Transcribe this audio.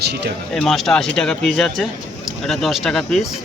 80 টাকা। এই মাছটা 80 টাকা পিস আছে, এটা 10 টাকা পিস।